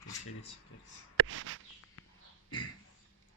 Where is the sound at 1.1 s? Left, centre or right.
Right.